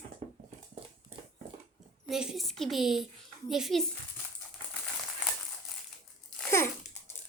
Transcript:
Nefis gibi. Nefis. Heh.